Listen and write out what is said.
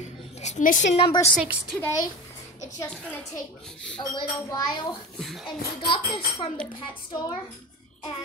Mission number 6 today. It's just gonna take a little while, and we got this from the pet store. And